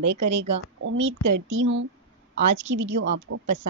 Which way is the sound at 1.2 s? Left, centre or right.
Right.